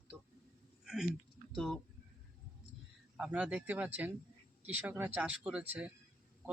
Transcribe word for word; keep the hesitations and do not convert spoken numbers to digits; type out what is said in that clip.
তো তো আপনারা দেখতে পাচ্ছেন কৃষকরা চাষ করেছে।